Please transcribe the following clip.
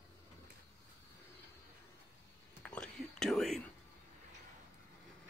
What are you doing?